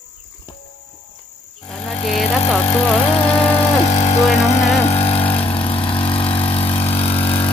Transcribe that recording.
Nó chị đã tỏ tua tua nó nữa.